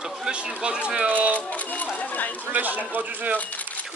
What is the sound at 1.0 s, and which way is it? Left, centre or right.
Speech, right.